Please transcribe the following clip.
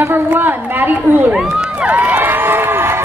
Number 1, Maddie Ullery.